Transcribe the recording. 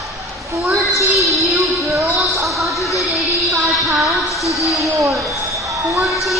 14U girls, 185 pounds to the awards. 14.